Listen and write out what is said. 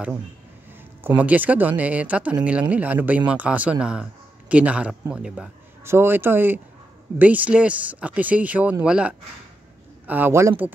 Ron. Kung mag-yes ka doon, eh, tatanungin lang nila ano ba yung mga kaso na kinaharap mo, di ba? So ito ay baseless accusation, wala. Walang